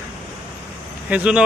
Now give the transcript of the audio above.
हे जुनं.